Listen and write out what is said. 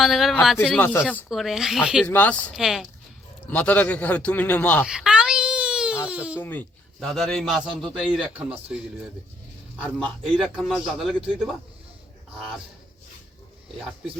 আমাদের ঘরে মাছের হিসাব করে। 8 পিস মাছ। হ্যাঁ। মাথাটাকে খাবে তুমি না মা? আমি। আচ্ছা তুমি। দাদার এই মাছ অন্তত এই একখান মাছ থুই দিলে হবে। আর মা এই একখান মাছ দাদা লাগে থুই দেবা, আর এই 8 পিস।